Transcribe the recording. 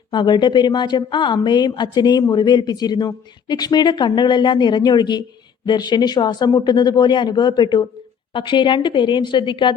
മകളുടെ പെരുമാറ്റം ആ അമ്മയെയും അച്ഛനെയും മുറിവേൽപ്പിച്ചിരുന്നു. ലക്ഷ്മിയുടെ കണ്ണുകളെല്ലാം നിറഞ്ഞൊഴുകി. ദർശന് ശ്വാസം മുട്ടുന്നത് പോലെ അനുഭവപ്പെട്ടു. പക്ഷേ രണ്ടുപേരെയും ശ്രദ്ധിക്കാതെ.